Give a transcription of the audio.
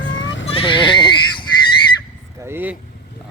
Sky.